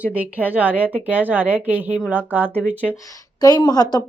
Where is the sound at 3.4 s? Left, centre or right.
Left.